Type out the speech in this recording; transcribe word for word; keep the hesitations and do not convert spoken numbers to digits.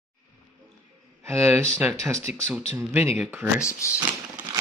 Hello, Snacktastic Salt and Vinegar Crisps.